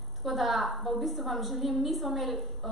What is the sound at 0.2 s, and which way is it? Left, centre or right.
A woman's voice, centre.